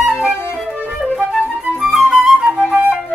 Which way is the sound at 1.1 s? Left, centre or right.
Centre.